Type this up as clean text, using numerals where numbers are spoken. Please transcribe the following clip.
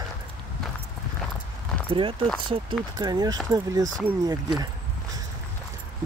Прятаться тут, конечно, в лесу негде.